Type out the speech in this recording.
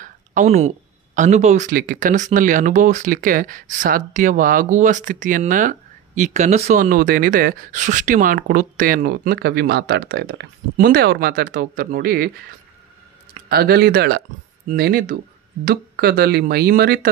ಅವನು ಅನುಭವಿಸ್ಲಿಕ್ಕೆ, ಕನಸಿನಲ್ಲಿ ಅನುಭವಿಸ್ಲಿಕ್ಕೆ ಸಾಧ್ಯವಾಗುವ ಸ್ಥಿತಿಯನ್ನು ಈ ಕನಸು ಅನ್ನುವುದೇನಿದೆ ಸೃಷ್ಟಿ ಮಾಡಿಕೊಡುತ್ತೆ ಅನ್ನೋದನ್ನ ಕವಿ ಮಾತಾಡ್ತಾ ಇದ್ದಾರೆ. ಮುಂದೆ ಅವ್ರು ಮಾತಾಡ್ತಾ ಹೋಗ್ತಾರೆ ನೋಡಿ. ಅಗಲಿದಳ ನೆನೆದು ದುಃಖದಲ್ಲಿ ಮೈಮರೆತ.